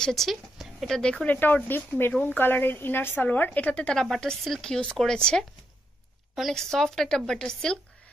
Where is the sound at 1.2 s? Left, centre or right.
Left.